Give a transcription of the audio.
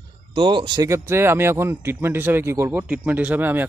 তো সেক্ষেত্রে আমি এখন ট্রিটমেন্ট হিসাবে কী করব? ট্রিটমেন্ট হিসাবে আমি